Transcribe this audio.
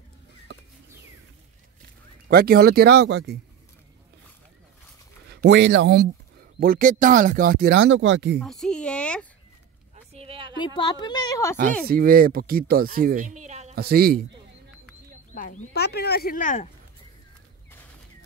Cuaqui, solo tirado, Cuaqui. Uy, la volqueta las que vas tirando, Cuaqui. Así es. Así ve, mi papi me dijo así. Así ve, poquito, así ve. Así. Vale, mi papi no va a decir nada.